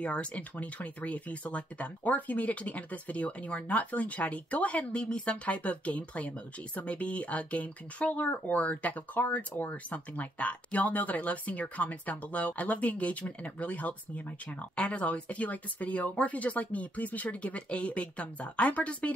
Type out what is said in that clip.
TBRs in 2023 if you selected them, or if you made it to the end of this video and you are not feeling chatty, go ahead and leave me some type of gameplay emoji. So maybe a game controller or deck of cards or something like that. Y'all know that I love seeing your comments down below. I love the engagement and it really helps me and my channel. And as always, if you like this video or if you just like me, please be sure to give it a big thumbs up. I'm participating